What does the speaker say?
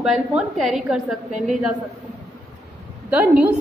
Mobile phone carry कर सकते हैं, ले जा सकते हैं। The news.